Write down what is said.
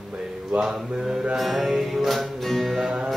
ไม่ว่าเมื่อไรวันเวลา